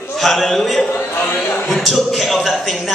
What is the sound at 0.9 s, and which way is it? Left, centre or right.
Speech, left.